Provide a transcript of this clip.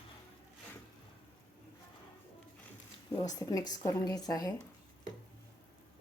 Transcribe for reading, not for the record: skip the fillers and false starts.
व्यवस्थित मिक्स करून घ्यायचं आहे.